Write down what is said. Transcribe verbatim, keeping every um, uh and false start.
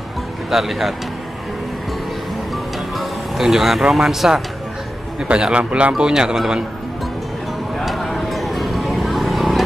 Kita lihat Tunjungan Romansa. Ini banyak lampu-lampunya teman-teman.